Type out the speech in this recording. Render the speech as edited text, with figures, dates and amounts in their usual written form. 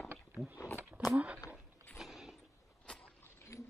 Da.